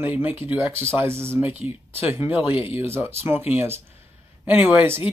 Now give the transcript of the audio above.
They make you do exercises and make you to humiliate you is what smoking is. Anyways, he